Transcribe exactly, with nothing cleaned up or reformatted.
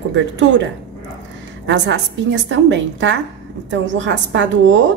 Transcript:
Cobertura, as raspinhas também, tá? Então, eu vou raspar do outro.